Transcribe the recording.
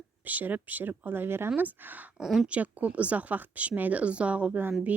Pishirib pishirib olaveramiz. Uncha ko'p uzoq vaqt pishmaydi, uzog'i bilan.